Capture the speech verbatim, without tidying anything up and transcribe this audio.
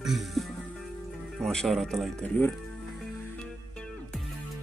Așa arată la interior.